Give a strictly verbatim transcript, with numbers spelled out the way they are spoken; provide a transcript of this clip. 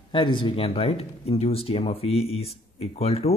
That is, we can write induced E M F E is equal to.